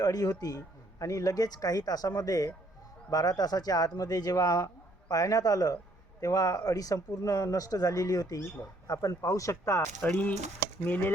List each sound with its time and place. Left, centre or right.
0.0 s speech: left
10.0 s speech: centre